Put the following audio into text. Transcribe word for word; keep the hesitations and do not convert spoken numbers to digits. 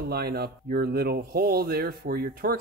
Line up your little hole there for your Torx.